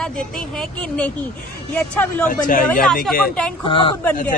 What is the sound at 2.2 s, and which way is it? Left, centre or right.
Speech, left.